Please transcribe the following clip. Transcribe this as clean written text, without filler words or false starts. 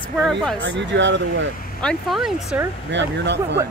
Where I was. I need you out of the way. I'm fine, sir. Ma'am, you're not fine.